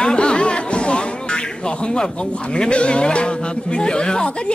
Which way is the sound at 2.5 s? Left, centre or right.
Left.